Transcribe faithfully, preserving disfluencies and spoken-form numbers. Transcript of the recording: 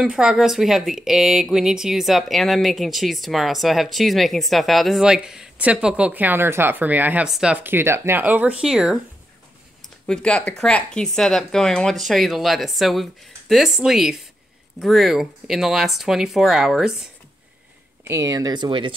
In progress, we have the egg we need to use up, and I'm making cheese tomorrow, so I have cheese making stuff out. This is like typical countertop for me. I have stuff queued up. Now over here, we've got the Kratky setup going. I want to show you the lettuce. So we've this leaf grew in the last twenty-four hours, and there's a way to